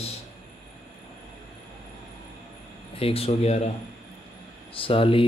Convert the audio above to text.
111। साली।